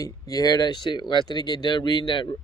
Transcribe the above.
You hear that shit after they get done reading that?